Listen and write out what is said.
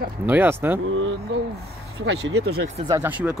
No jasne. No słuchajcie, nie to, że chcę na siłę.